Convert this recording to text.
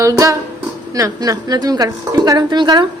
গো। না না না, তুমি করো, তুমি করো, তুমি করো।